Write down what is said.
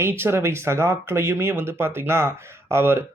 அமைச்சரவை சகாக்களையுமே வந்து பார்த்தீங்கன்னா அவர்